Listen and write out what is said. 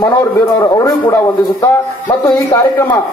ಮನೋಹರ್ ಬೀರವರು ಅವರಿಗೂ ಕೂಡ ವಂದಿಸುತ್ತಾ ಮತ್ತು ಈ ಕಾರ್ಯಕ್ರಮ.